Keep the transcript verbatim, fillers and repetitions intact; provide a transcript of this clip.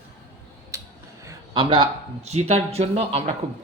আমরা জেতার জন্য আমরা খুব।